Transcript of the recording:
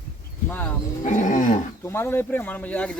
म्हणजे तुम्हाला लय प्रेमान म्हणजे अगदी.